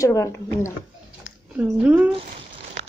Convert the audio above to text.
Da.